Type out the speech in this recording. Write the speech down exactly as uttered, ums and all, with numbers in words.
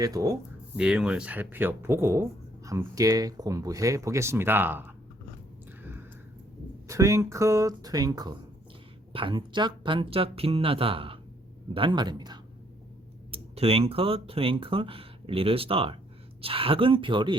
그래도 내용을 살펴보고 함께 공부해 보겠습니다. Twinkle, twinkle, 반짝반짝 빛나다 란 말입니다. Twinkle, twinkle, little star. 작은 별이.